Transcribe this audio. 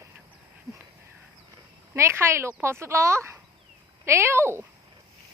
ในไข่ลูกพอสุดล้อ เร็ว